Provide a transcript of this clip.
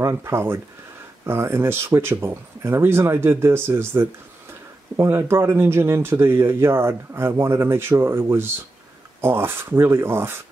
Unpowered, and they're switchable. And the reason I did this is that when I brought an engine into the yard, I wanted to make sure it was off, really off.